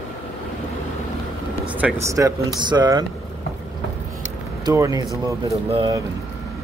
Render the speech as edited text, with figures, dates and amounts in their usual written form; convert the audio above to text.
Let's take a step inside. Door needs a little bit of love and